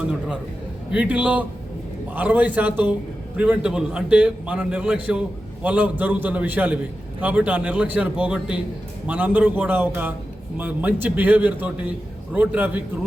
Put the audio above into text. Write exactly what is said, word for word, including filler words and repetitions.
మంది ఉంటున్నారు. వీటిల్లో అరవై శాతం ప్రివెంటబుల్, అంటే మన నిర్లక్ష్యం వల్ల జరుగుతున్న విషయాలు ఇవి. కాబట్టి ఆ నిర్లక్ష్యాన్ని పోగొట్టి మనందరం కూడా ఒక మ- మంచి బిహేవియర్ తోటి రోడ్ ట్రాఫిక్.